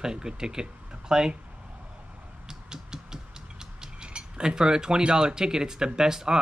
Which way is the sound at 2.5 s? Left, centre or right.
Centre.